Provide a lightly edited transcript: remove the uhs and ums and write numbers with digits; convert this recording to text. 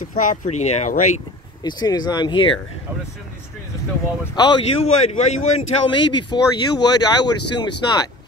The property now, right? As soon as I'm here. I would assume these trees are still Walworth. Oh, you would. Well, you wouldn't tell me before. You would. I would assume it's not.